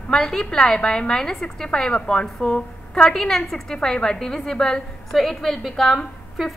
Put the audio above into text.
Multiply by minus 65 upon 4. 13 and 65 are divisible, so it will become